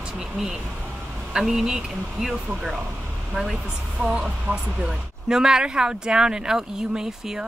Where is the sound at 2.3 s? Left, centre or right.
Right.